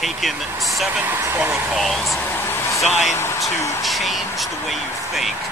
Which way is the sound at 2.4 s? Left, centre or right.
Left.